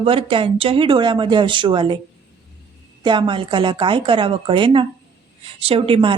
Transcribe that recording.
त्यांच्याही डोळ्यामध्ये अश्रू आले. त्या मालकाला काय करावं कळेना. शेवटी.